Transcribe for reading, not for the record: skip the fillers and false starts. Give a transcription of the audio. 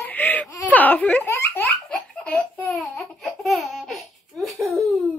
パフ。